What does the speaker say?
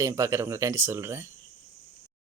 Time பார்க்குறவங்களுக்காண்டி சொல்கிறேன்.